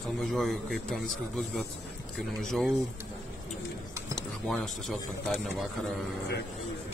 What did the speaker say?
Ten važiuoju, kaip ten viskas bus, bet kai nuvažiavau, žmonės tiesiog penktadienio vakarą.